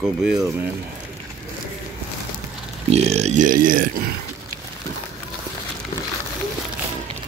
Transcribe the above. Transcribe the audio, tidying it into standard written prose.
Bill, man. Yeah.